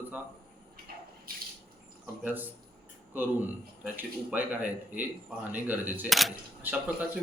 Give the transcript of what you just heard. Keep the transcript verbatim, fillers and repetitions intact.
अभ्यास करून त्याचे उपाय काय आहेत हे पाहणे गरजेचे आहे. अशा प्रकारचे.